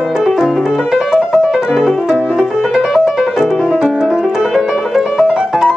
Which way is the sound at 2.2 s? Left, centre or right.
Centre.